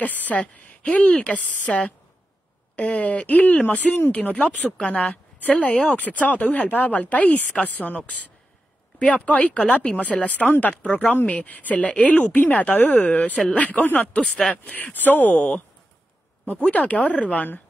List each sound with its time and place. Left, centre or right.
0.0 s speech: left
0.4 s speech: left
9.0 s speech: left
14.1 s speech: centre
14.7 s speech: left
16.7 s speech: left